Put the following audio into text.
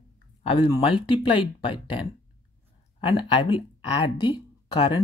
I will multiply it by 10 and I will add the current.